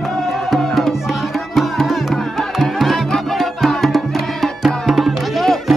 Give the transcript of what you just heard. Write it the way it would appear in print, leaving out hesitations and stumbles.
ये देखो डांस।